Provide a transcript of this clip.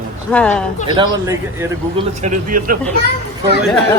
হ্যাঁ। এটা আবার লিখে এর গুগলে ছেড়ে দিয়েছে সবাই।